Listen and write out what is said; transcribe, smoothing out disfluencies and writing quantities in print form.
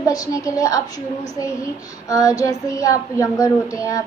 बचने के लिए आप शुरू से ही, जैसे ही आप यंगर होते हैं।